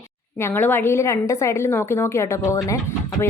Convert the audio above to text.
ഞങ്ങൾ വഴിയിൽ രണ്ട് സൈഡിൽ നോക്കി നോക്കി കേട്ടോ പോകുന്നത്. അപ്പോൾ.